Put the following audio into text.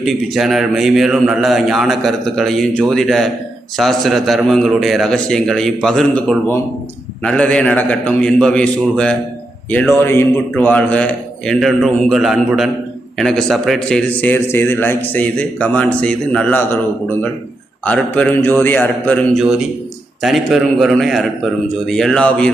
YouTube channel மெய்மேலும் நல்ல ஞான கருத்துக்களையும் ஜோதிட சாஸ்திர தர்மங்களுடைய ரகசியங்களையும் பகிர்ந்து கொள்வோம். நல்லதே நடக்கட்டும், இன்பமே சூழ்க, எல்லோரும் இன்புற்று வாழ்க. என்றென்றும் உங்கள் அன்புடன். எனக்கு சப்ஸ்கிரைப் செய்து, ஷேர் செய்து, லைக் செய்து, கமெண்ட் செய்து நல்ல ஆதரவு கொடுங்கள். அருட்பெரும் ஜோதி, அருட்பெரும் ஜோதி, தனிப்பெரும் கருணை, அருட்பெரும் ஜோதி. எல்லா உயிர்.